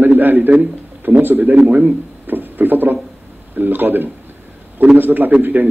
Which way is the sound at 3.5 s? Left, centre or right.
Right.